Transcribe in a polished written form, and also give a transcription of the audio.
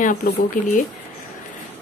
आप लोगों के लिए।